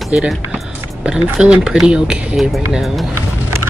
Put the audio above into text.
Later, but I'm feeling pretty okay right now.